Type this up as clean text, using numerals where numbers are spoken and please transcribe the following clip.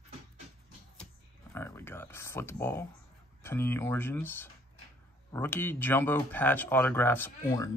All right, we got football, Panini Origins, rookie jumbo patch autographs orange.